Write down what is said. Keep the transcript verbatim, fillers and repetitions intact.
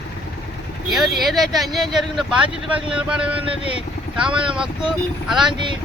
ఏది ఏదైతే అన్యాయం జరిగిందో బాధ్యత పక్కన నిలబడడం అనేది సామాన్య హక్కు. అలాంటి.